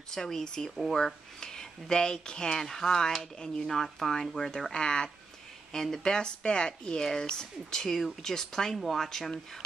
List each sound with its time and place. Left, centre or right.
0.1 s speech: centre
2.7 s speech: centre